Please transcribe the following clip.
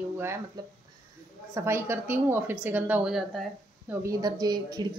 हुआ है, मतलब सफाई करती हूँ और फिर से गंदा हो जाता है। तो अभी इधर जे खिड़की।